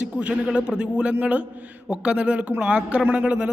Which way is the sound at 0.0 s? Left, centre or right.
Right.